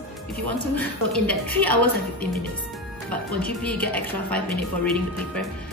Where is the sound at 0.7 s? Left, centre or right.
Centre.